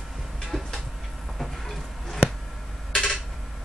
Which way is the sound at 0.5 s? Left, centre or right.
Left.